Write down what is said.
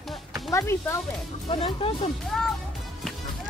Let me film it. Go on then, throw some.